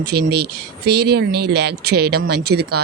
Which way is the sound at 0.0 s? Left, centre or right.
Right.